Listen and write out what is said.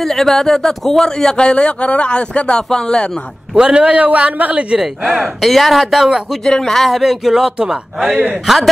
Cibaadee dadku war iyo qaylayo qararaca iska dhaafaan leenahay. Warnimayo, waxaan maqli jiray ciyaar haddaan wax ku jirin maxaa habeenkii loo tumaa? Hadda.